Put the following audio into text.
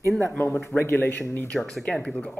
In that moment, regulation knee jerks again. People go,